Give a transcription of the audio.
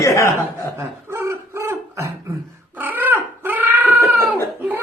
Yeah.